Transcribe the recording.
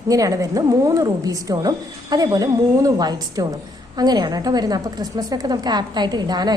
ഇങ്ങനെയാണ് വരുന്നത്. 3 റൂബി സ്റ്റോണും അതേപോലെ 3 വൈറ്റ് സ്റ്റോണും അങ്ങനെയാണ് കേട്ടോ വരുന്നത്. അപ്പോൾ ക്രിസ്മസിനൊക്കെ നമുക്ക് ആപ്റ്റായിട്ട് ഇടാനായിട്ട്.